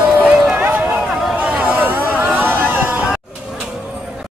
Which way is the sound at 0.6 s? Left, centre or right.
Right.